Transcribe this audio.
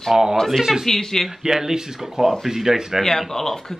Oh, Just to confuse you. Yeah, Lisa's got quite a busy day today. Yeah, I've got a lot of cooking.